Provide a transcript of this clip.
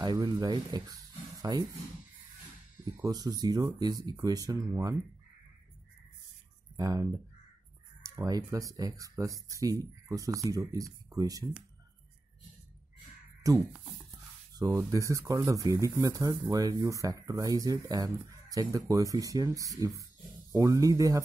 I will write x5 equals to 0 is equation 1 and y plus x plus 3 equals to 0 is equation 2. So this is called the Vedic method, where you factorize it and check the coefficients. If only they have